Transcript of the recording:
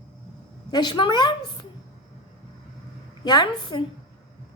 Yaş mama yer misin? Yer misin?